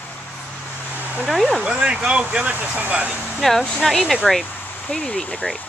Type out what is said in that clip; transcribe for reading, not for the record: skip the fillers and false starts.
Well, don't eat them. Well, then go give it to somebody. No, she's not eating a grape. Katie's eating a grape.